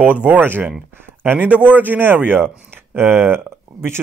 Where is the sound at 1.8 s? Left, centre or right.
Right.